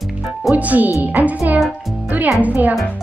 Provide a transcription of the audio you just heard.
옳지. 앉으세요. 또리 앉으세요.